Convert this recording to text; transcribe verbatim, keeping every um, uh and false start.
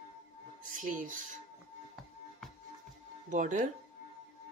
Sleeves, border.